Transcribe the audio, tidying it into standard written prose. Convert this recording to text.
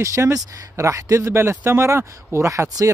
الشمس راح تذبل الثمرة وراح تصير.